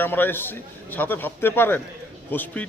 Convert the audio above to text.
আমরা এসেছি। সাথে ভাবতে পারেন, হসপিটাল।